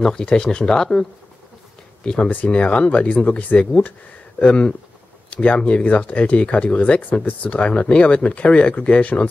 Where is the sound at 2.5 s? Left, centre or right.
Left.